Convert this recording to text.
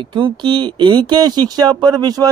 क्योंकि इनके शिक्षा पर विश्वास।